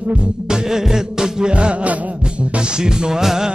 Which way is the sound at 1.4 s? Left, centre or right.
Right.